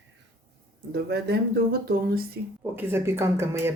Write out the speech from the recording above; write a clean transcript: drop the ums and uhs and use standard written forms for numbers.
Доведемо до готовності. Поки запіканка моя.